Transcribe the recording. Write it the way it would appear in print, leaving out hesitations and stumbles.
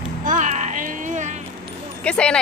Cái xe này.